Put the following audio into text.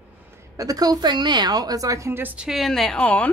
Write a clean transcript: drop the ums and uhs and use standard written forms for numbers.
But the cool thing now is I can just turn that on.